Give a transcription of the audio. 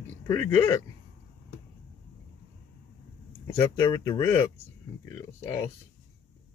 Pretty good. It's up there with the ribs. Get a little sauce.